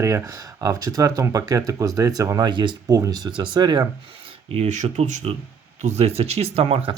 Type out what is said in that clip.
А в четвертому пакетику, здається, вона є повністю, ця серія. І що тут, здається, чиста марка.